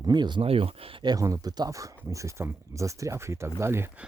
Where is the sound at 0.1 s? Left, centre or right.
Right.